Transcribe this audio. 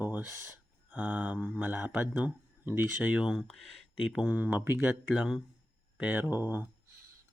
Tapos malapad, no? Hindi siya yung tipong mabigat lang pero.